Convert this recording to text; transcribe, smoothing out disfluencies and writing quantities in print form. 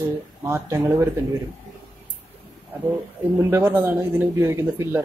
മാറ്റങ്ങൾ വരുത്തേണ്ടി വരും. അപ്പോൾ മുൻപേ പറഞ്ഞതാണ്, ഇതിന് ഉപയോഗിക്കുന്ന ഫില്ലർ.